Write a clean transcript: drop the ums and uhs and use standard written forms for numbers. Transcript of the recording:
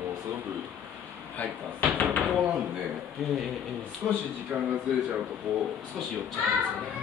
すごく入ってます。ここなんで、少し時間がずれちゃうとこう少し寄っちゃうんですよね。